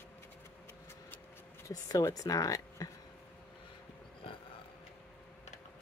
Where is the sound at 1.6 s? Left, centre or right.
Left.